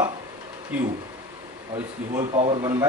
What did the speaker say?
Cube और इसकी whole power 1 by.